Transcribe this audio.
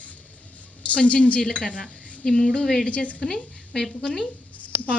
కొంచెం జీలకర్ర, ఈ మూడు వేడి చేసుకుని వేపుకుని.